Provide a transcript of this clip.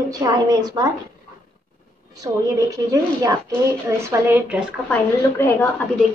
अच्छे आए हुए हैं इस बार। सो ये देख लीजिए, ये आपके इस वाले ड्रेस का फाइनल लुक रहेगा। अभी देख।